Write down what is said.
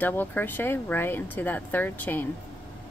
Double crochet right into that third chain.